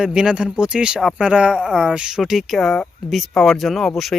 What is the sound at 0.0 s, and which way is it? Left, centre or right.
Speech, centre.